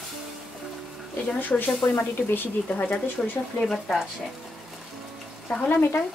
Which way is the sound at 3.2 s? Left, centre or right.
Left.